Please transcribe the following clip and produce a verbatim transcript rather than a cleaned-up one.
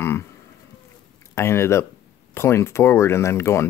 I ended up pulling forward and then going